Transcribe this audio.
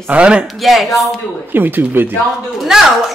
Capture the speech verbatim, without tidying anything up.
A hundred? Yes. Don't do it. Give me two fifty. Don't do it. No.